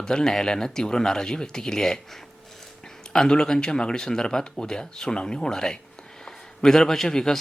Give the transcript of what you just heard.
न्यायालयानं तीव्र नाराजी व्यक्त केली आहे. आंदोलकांच्या मागणीसंदर्भात उद्या सुनावणी होणार आहे. विदर्भाच्या विकास.